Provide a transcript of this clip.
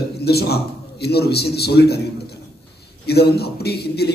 இந்த ஷோ இன்னொரு விஷயத்தை சொல்லிட்டு அறிமுகப்படுத்துறேன். இதை வந்து அப்படியே ஹிந்திலையும்.